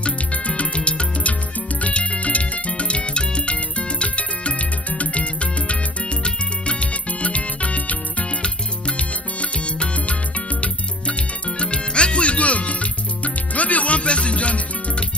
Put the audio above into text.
Make we go, no be one person journey.